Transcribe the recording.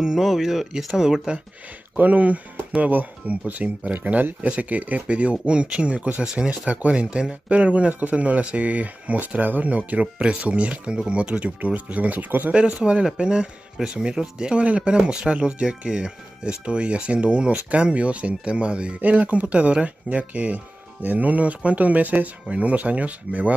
Un nuevo video y estamos de vuelta con un nuevo unboxing para el canal. Ya sé que he pedido un chingo de cosas en esta cuarentena, pero algunas cosas no las he mostrado. No quiero presumir tanto como otros youtubers presumen sus cosas, pero esto vale la pena presumirlos, esto vale la pena mostrarlos, ya que estoy haciendo unos cambios en tema de en la computadora, ya que en unos cuantos meses o en unos años me voy a